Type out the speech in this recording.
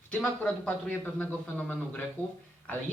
W tym akurat upatruję pewnego fenomenu Greków, ale